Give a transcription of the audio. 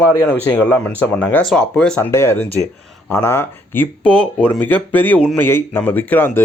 மாதிரியான விஷயங்கள்லாம் மென்ஷன் பண்ணாங்க. ஸோ அப்போவே சண்டையாக இருந்துச்சு. ஆனால் இப்போது ஒரு மிகப்பெரிய உண்மையை நம்ம விக்ராந்த்.